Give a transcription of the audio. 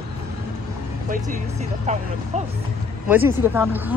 Wait till you see the fountain up close. Wait till you see the fountain up close.